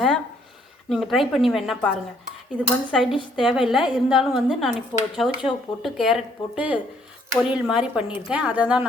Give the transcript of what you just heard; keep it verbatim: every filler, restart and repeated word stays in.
நீங்கள் ட்ரை பண்ணி வேணால் பாருங்கள். இதுக்கு வந்து சைட் டிஷ் தேவையில்லை. இருந்தாலும் வந்து நான் இப்போது சவ் சவ் போட்டு கேரட் போட்டு பொரியல் மாதிரி பண்ணியிருக்கேன். அதை தான்.